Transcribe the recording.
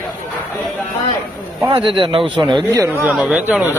5911 રૂપિયામાં વેચાણું છે.